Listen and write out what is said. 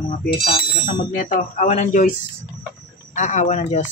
Mga pyesa. Labas ng magneto. Awa ng Joyce. Awa ng Diyos.